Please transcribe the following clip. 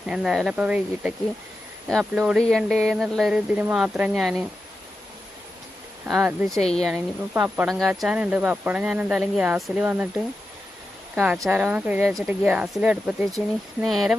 എന്തായാലും അപ്പോൾ വൈകിട്ടേക്ക് അപ്ലോഡ് ചെയ്യണ്ടേ എന്നുള്ളൊരു ഇതിന് മാത്രം ഞാൻ അത് ചെയ്യാണ്. ഇനിയിപ്പോൾ പപ്പടം കാച്ചാനുണ്ട്. പപ്പടം ഞാൻ എന്തായാലും ഗ്യാസിൽ വന്നിട്ട് കാച്ചാലോ എന്നൊക്കെ വിചാരിച്ചിട്ട് ഗ്യാസിൽ അടുപ്പത്ത് വെച്ച് ഇനി നേരെ.